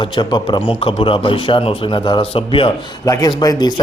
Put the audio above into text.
ભાજપ પ્રમુખ ભુરાભાઈ શાહ, નવસારીના ધારાસભ્ય રાકેશભાઈ દેસાઈ.